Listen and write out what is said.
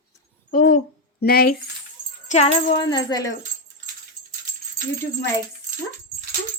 ఓ nice, చాలా బాగుంది అసలు. YouTube mics.